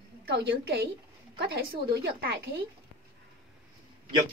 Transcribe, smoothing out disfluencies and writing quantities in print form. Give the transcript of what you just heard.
Cậu giữ kỹ, có thể xua đuổi giật tà khí. Giật.